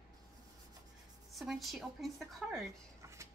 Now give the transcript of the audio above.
So when she opens the card,